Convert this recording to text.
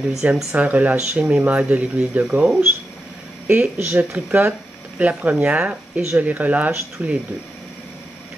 Deuxième sans relâcher mes mailles de l'aiguille de gauche et je tricote la première et je les relâche tous les deux.